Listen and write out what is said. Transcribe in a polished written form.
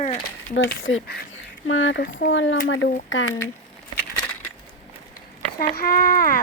เบอร์10มาทุกคนเรามาดูกัน สภาพ